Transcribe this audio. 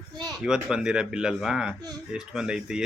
ಇವತ್ತು ಬಂದಿರೋ ಬಿಲ್ ಅಲ್ವಾ? ಎಷ್ಟು ಬಂದೈತೆ?